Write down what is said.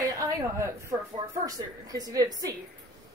I got a fur fursuit, in case you didn't see.